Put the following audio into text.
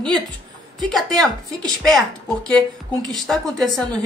Unidos, fique atento, fique esperto, porque com o que está acontecendo no Rio